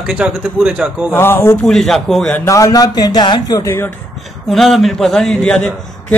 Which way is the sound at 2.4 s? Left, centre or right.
Left.